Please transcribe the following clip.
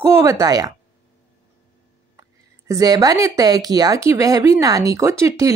को बताया। ज़ैबा ने तय किया कि वह भी नानी को चिट्ठी।